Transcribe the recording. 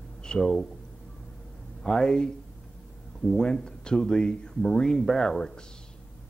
So I went to the Marine barracks.